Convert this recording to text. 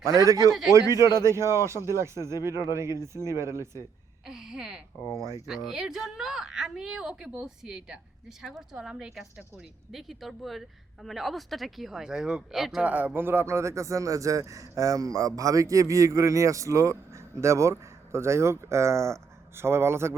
মানে এটা কি ওই ভিডিওটা দেখে অশান্তি লাগছে যে ভিডিওটা নাকি রিসেন্টলি ভাইরাল হয়েছে? হ্যাঁ। ও মাই গড। এর জন্য আমি ওকে বলছি এইটা যে সাগর চল আমরা এই কাজটা করি, দেখি তোর বউয়ের মানে অবস্থাটা কি হয়। যাই হোক, আপনারা বন্ধুরা আপনারা দেখতেছেন যে ভাবিকে বিয়ে করে নিয়ে আসলো দেবর। তো যাই হোক, সবাই ভালো থাকবেন।